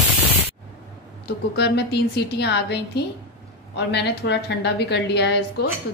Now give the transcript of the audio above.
तो कुकर में 3 सीटियां आ गई थी और मैंने थोड़ा ठंडा भी कर लिया है इसको। तो।